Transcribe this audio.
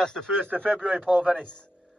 That's the 1st of February, Paul Venice.